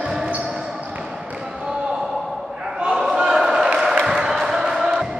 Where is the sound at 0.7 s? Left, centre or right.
Right.